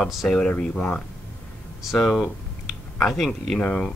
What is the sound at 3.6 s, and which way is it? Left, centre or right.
Speech, left.